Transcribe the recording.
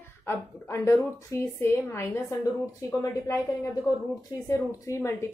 अब under root 3 से minus under root 3 को मल्टीप्लाई करेंगे। अब देखो रूट 3 से रूट 3 मल्टीप्लाई।